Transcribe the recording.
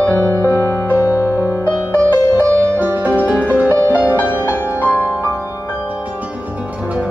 (no speech)